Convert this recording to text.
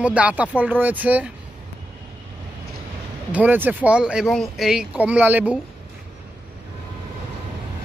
মধ্যে আতা ফল রয়েছে, ধরেছে ফল, এবং এই কমলা লেবু।